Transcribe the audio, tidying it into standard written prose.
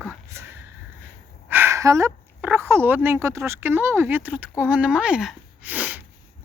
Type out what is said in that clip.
Але прохолодненько трошки, ну, вітру такого немає.